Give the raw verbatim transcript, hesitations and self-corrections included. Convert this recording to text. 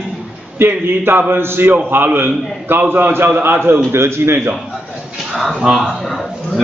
电梯大部分是用滑轮，高中要教的阿特伍德机那种，啊。